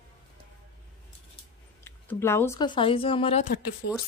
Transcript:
तो ब्लाउज़ का साइज़ है हमारा 34।